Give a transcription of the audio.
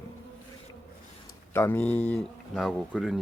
땀이 나고 그러니.